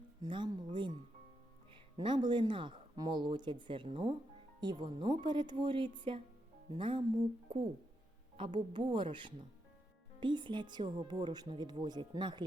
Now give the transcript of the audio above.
На млин. На млинах молотять зерно, і воно перетворюється на муку або борошно. Після цього борошно відвозять на хліб.